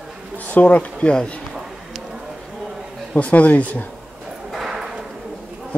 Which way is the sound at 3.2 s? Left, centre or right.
Left.